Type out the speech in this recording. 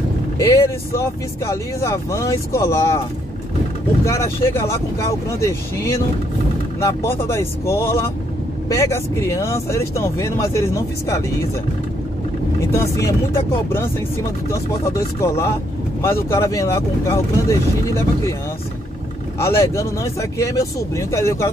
Ele só fiscaliza a van escolar. O cara chega lá com carro clandestino, na porta da escola, pega as crianças, eles estão vendo, mas eles não fiscalizam. Então assim, é muita cobrança em cima do transportador escolar, mas o cara vem lá com um carro clandestino e leva a criança, alegando, não, isso aqui é meu sobrinho. Quer dizer, o cara